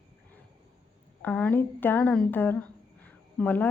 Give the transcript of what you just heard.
आणि त्यानंतर मला.